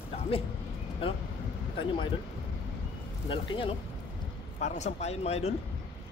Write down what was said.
Dami. Ano? Kita nyo mga idol? Lalaki niya, no? Parang sampayan mga idol.